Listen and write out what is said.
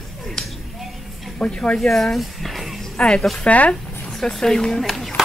Úgyhogy álljatok fel, köszönjük!